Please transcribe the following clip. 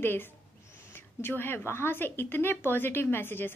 देश जो है वहाँ से इतने पॉजिटिव मैसेजेस।